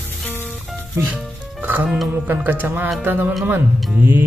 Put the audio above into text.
Wih, kakak menemukan kacamata teman-teman. Wih,